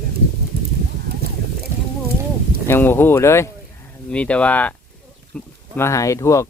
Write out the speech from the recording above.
ยังบ่ฮู้เลย มีแต่ว่ามาหาเฮ็ดฮวก